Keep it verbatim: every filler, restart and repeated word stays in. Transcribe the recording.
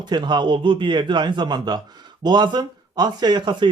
Tenha olduğu bir yerdir aynı zamanda. Boğazın Asya yakası.